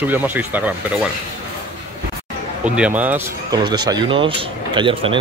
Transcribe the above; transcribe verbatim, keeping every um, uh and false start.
Subido más a Instagram, pero bueno. Un día más con los desayunos, que ayer cené.